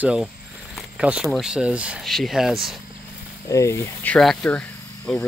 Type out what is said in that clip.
So customer says she has a tractor over